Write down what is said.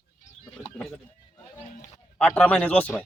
18 महिन्याचं वासरू आहे.